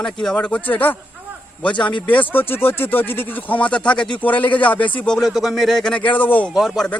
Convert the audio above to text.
মানে কি ব্যাপার করছে এটা? বলছে আমি বেশ করছি করছি, তোর যদি কিছু ক্ষমতা থাকে তুই করে লেগে যা, বেশি বকলে তোকে মেরে এখানে গেড়ে দেবো ঘর পর।